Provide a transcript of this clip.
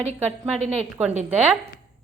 Cut ಮಾಡಿನೇ ಇಟ್ಕೊಂಡಿದ್ದೆ.